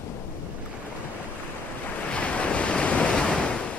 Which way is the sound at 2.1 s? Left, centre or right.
Left.